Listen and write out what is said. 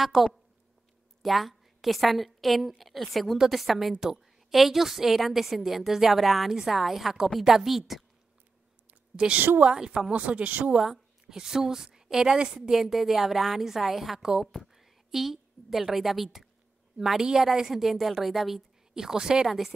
Jacob, ¿ya? Que están en el Segundo Testamento. Ellos eran descendientes de Abraham, Isaac, Jacob y David. Yeshua, el famoso Yeshua, Jesús, era descendiente de Abraham, Isaac, Jacob y del rey David. María era descendiente del rey David y José era